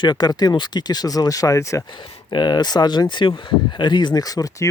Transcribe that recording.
Картину, скільки ще залишається саджанців різних сортів.